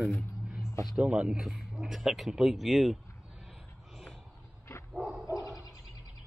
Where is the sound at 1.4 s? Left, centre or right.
Centre.